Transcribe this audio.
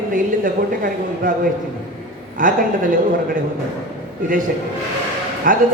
ಇಲ್ಲಿಂದ ಕೋಟೆಕಾರಿಗೆ ಹೋಗಿ ಭಾಗವಹಿಸ್ತಿದ್ರು. ಆ ತಂಡದಲ್ಲಿ ಅವರು ಹೊರಗಡೆ ಹೋದರು ವಿದೇಶಕ್ಕೆ. ಆದ.